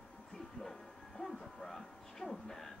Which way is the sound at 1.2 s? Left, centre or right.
Centre.